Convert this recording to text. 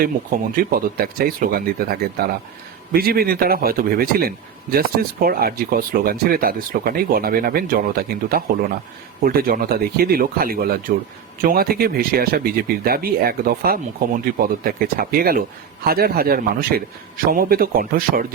মুখ্যমন্ত্রী পদত্যাগ চাই স্লোগান দিতে থাকেন তারা। বিজেপি নেতারা হয়তো ভেবেছিলেন justice for RG Kar slogan ছেড়ে তাদের স্লোগানেই গলা বেনাবেন জনতা, কিন্তু তা হলো না। উল্টে জনতা দেখিয়ে দিল খালি গলার জোর। চোঙা থেকে ভেসে আসা বিজেপির দাবি এক দফা মুখ্যমন্ত্রী পদত্যাগকে ছাপিয়ে গেল হাজার হাজার মানুষের সমবেত কণ্ঠস্বর।